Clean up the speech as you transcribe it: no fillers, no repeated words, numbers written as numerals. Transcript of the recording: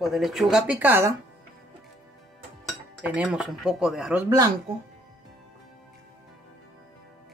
De lechuga picada. Tenemos un poco de arroz blanco.